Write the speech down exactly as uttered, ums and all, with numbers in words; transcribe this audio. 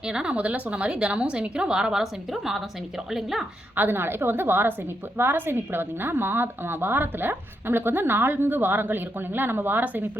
ஏன்னா நான் முதல்ல சொன்ன மாதிரி தினமும் சேமிக்கிறோம், வார வாரம் சேமிக்கிறோம், மாதம் சேமிக்கிறோம் இல்லைங்களா? அதனால இப்போ வந்து வார சேமிப்பு. வார சேமிப்பில் பார்த்தீங்கன்னா மா வாரத்தில் நம்மளுக்கு வந்து நான்கு வாரங்கள் இருக்கும் இல்லைங்களா? நம்ம வார சேமிப்பில்.